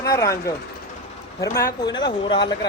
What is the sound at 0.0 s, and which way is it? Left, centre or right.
Speech, centre.